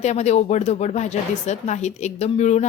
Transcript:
त्यामध्ये ओबडधोबड भाज्या दिसत नाहीत, एकदम मिळून.